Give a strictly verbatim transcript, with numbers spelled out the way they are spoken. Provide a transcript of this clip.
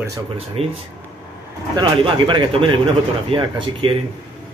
Fuerza, Fuerza Nils. Nos salimos aquí para que tomen alguna fotografía acá si quieren.